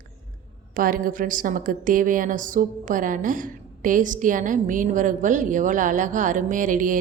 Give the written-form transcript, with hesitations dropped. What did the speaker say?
பாருங்கள் ஃப்ரெண்ட்ஸ், நமக்கு தேவையான சூப்பரான டேஸ்டியான மீன் வறுவல் எவ்வளோ அழகாக அருமையாக ரெடி.